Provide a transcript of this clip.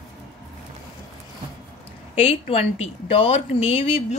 820, dark navy blue.